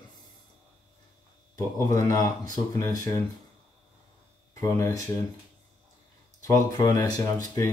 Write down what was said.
But other than that, supination, pronation. To all the pronation, I've just been